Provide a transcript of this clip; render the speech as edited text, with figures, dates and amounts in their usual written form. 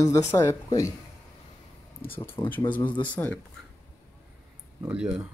Dessa época aí. Esse alto-falante é mais ou menos dessa época. Olha.